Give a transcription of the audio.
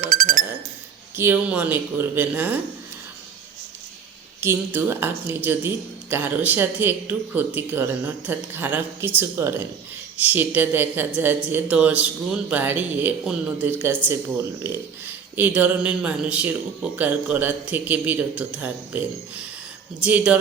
কথা কেউ মনে করবে না, কিন্তু আপনি যদি কারোর সাথে একটু ক্ষতি করেন, অর্থাৎ খারাপ কিছু করেন, সেটা দেখা যায় যে 10 গুণ বাড়িয়ে অন্যদের কাছে বলবে। এই ধরনের মানুষের উপকার করার থেকে বিরত থাকবেন। যে।